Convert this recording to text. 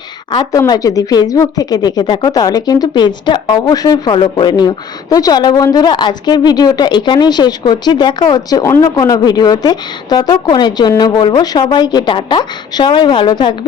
আর তোমরা যদি ফেসবুক থেকে দেখে থাকো তাহলে কিন্তু পেজটা অবশ্যই ফলো করে নিও। তো চলো বন্ধুরা, আজকের ভিডিওটা এখানেই শেষ করছি। দেখা হচ্ছে অন্য কোনো ভিডিওতে। ততক্ষণের জন্য বলবো সবাইকে টাটা, সবাই ভালো থাকবে।